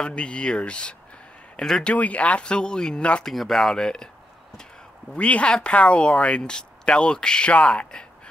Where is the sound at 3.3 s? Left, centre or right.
Centre.